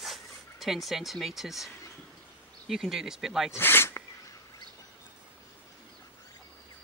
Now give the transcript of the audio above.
10 centimetres. You can do this bit later.